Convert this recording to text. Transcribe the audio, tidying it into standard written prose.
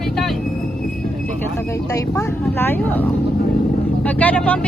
Sige, Tagaytay pa. Malayo. Magkano pa ang